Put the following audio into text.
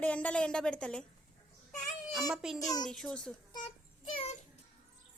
ఎండలో ఎండ పెడతలే. అమ్మ పిండింది షూస్.